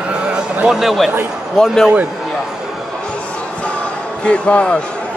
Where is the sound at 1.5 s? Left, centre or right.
Centre.